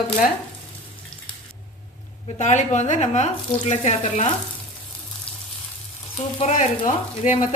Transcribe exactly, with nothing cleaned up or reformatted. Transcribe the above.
இப்போ தாளிப்பை வந்து நம்ம கூட்டில் சேர்த்துடலாம். சூப்பராக இருக்கும். இதே மாதிரி.